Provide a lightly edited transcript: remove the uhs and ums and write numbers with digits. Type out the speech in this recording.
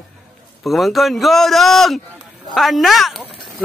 Pagmangkon, go dong! Ana!